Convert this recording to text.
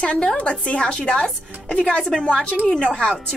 Tender. Let's see how she does. If you guys have been watching, you know how to